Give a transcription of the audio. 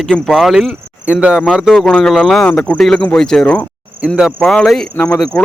கிடைக்கும் பாலில் இந்த மருத்துவ குணங்கள் எல்லாம் அந்த குட்டிகளுக்கும் போய் சேரும். இந்த பாலை நமது